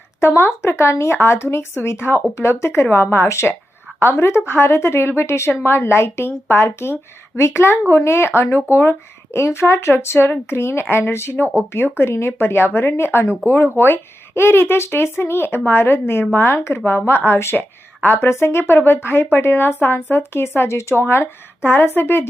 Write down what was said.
તમામ પ્રકારની આધુનિક સુવિધા ઉપલબ્ધ કરવામાં આવશે. અમૃત ભારત રેલવે સ્ટેશનમાં લાઇટિંગ, પાર્કિંગ, વિકલાંગોને અનુકૂળ ઇન્ફ્રાસ્ટ્રક્ચર, ગ્રીન એનર્જીનો ઉપયોગ કરીને પર્યાવરણને અનુકૂળ હોય એ રીતે સ્ટેશનની ઇમારત નિર્માણ કરવામાં આવશે. આ પ્રસંગે પરબતભાઈ પટેલના સાંસદ કેશાજી ચૌહાણ, ધારાસભ્ય.